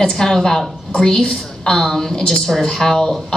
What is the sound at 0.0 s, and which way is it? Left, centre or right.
A woman's voice, centre.